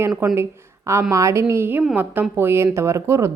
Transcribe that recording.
అనుకోండి, ఆ మాడిని మొత్తం పోయేంత వరకు.